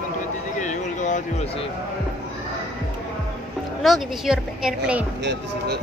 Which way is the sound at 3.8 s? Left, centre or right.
Centre.